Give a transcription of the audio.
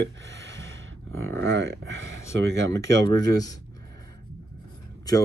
All right. So we got Mikal Bridges, Joe